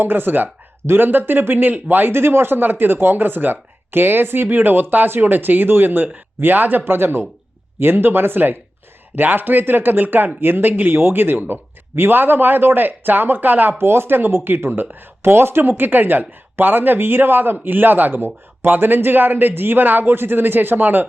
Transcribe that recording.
കോൺഗ്രസുകാർ. ദുരന്തത്തിന് പിന്നിൽ വൈദ്യുതി മോഷണം നടത്തിയത് കോൺഗ്രസുകാർ. KSEBയുടെ ഒത്താശയോടെ ചെയ്തു എന്ന് വ്യാജ പ്രചരണവും. എന്തു മനസ്സിലായി? രാഷ്ട്രീയത്തിലൊക്കെ നിൽക്കാൻ എന്തെങ്കിലും യോഗ്യതയുണ്ടോ? വിവാദമായതോടെ ചാമക്കാല ആ പോസ്റ്റ് അങ്ങ് മുക്കിയിട്ടുണ്ട്. പോസ്റ്റ് മുക്കിക്കഴിഞ്ഞാൽ പറഞ്ഞ വീരവാദം ഇല്ലാതാകുമോ? 15-കാരന്റെ ജീവൻ ആഘോഷിച്ചതിന് ശേഷമാണ്.